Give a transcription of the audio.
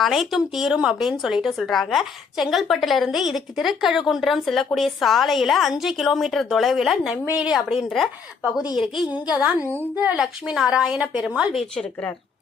அனைத்தும் தீரும் அப்படின்னு சொல்லிட்டு சொல்றாங்க. செங்கல்பட்டுல இருந்து இதுக்கு திருக்கழுகுன்றம் செல்லக்கூடிய சாலையில 5 கிலோமீட்டர் தொலைவில் நெம்மேலி அப்படின்ற பகுதி இருக்கு. இங்கே தான் இந்த லக்ஷ்மி நாராயண பெருமாள் வீற்றிருக்கிறார்.